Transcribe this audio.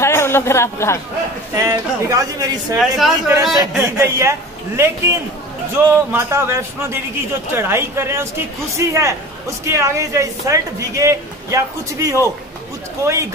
है व्लॉगर आपका। विकास जी, मेरी शर्ट पूरी तरह से भीग गई है, लेकिन जो माता वैष्णो देवी की जो चढ़ाई कर रहे हैं उसकी खुशी है, उसके आगे चाहे शर्ट भीगे या कुछ भी हो, कुछ कोई।